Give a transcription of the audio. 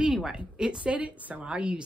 Anyway, it said it, so I used